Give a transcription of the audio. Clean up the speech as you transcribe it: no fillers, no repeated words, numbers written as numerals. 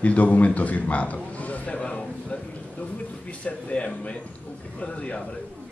Il documento firmato. Scusa Stefano, il documento P7M con che cosa si apre?